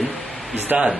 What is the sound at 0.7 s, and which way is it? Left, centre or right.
Speech, right.